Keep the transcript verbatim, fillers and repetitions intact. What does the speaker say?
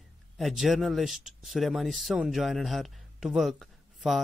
A journalist, Soleimani soon joined her to work for.